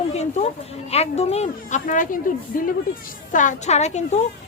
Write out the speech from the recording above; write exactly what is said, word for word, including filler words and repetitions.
কিন্তু একদমই আপনারা কিন্তু দিল্লি বুটিক ছাড়া কিন্তু।